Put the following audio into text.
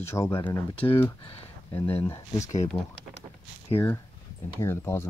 Control battery number 2, and then this cable here and here, the positive.